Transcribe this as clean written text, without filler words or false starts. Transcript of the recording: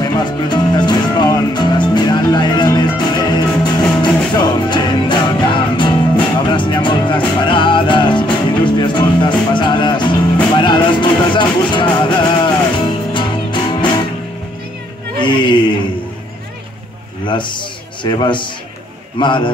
Fem els productes més bons, respirant l'aire més dolent. Som gent del camp, al braç n'hi ha moltes parades, indústries moltes pesades, parades moltes emboscades. I les seves mares.